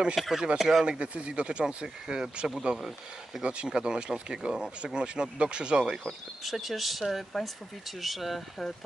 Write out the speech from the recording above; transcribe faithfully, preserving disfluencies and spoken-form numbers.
Możemy się spodziewać realnych decyzji dotyczących przebudowy tego odcinka dolnośląskiego, w szczególności no, do Krzyżowej choćby? Przecież Państwo wiecie, że to